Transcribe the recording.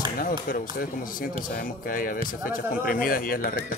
Pero ustedes cómo se sienten, sabemos que hay a veces fechas comprimidas y es la recta.